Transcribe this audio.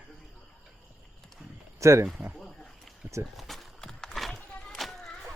சரி, சரி.